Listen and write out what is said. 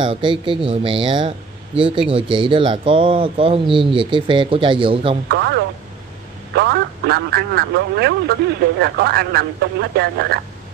Cái người mẹ với cái người chị đó là có nghiêng về cái phe của cha dượng không? Có luôn, có nằm ăn nằm luôn, nếu đúng vậy là có ăn nằm chung hết trơn rồi đó.